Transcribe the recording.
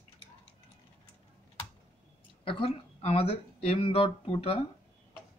এখন আমাদের M dot টুটা।